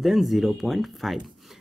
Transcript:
Than 0.5.